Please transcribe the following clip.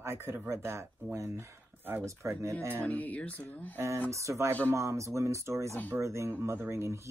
I could have read that when I was pregnant. Yeah, 28 years ago. And Survivor Moms, Women's Stories of Birthing, Mothering, and